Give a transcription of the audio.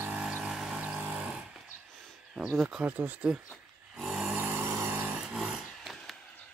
Ha, bu da kartofdur.